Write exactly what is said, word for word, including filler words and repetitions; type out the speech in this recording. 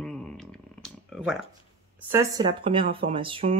Voilà. Ça, c'est la première information.